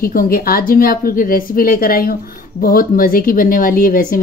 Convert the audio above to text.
ठीक होंगे। आज जो मैं आप लोगों की रेसिपी लेकर आई हूँ बहुत मज़े की बनने वाली है। वैसे।